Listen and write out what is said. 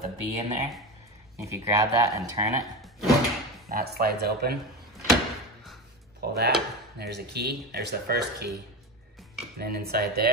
A B in there. And if you grab that and turn it, that slides open. Pull that, there's a key, there's the first key. And then inside there,